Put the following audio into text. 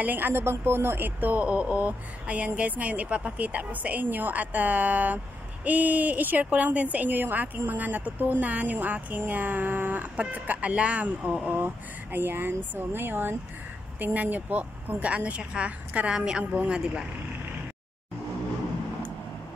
Ano bang puno ito? Oo. Ayan guys, ngayon ipapakita ko sa inyo at i-share ko lang din sa inyo yung aking mga natutunan, yung aking pagkakaalam. Oo. Ayan. So ngayon, tingnan nyo po kung gaano siya karami ang bunga, di ba?